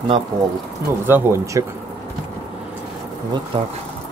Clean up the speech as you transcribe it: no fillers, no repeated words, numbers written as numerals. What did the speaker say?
На пол. Ну, в загончик. Вот так.